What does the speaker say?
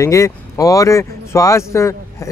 और स्वास्थ्य।